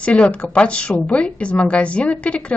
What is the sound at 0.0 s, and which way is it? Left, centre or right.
Speech, centre.